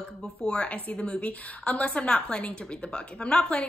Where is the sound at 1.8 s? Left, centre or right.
Centre.